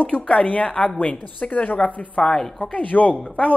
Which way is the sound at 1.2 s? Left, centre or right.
Left.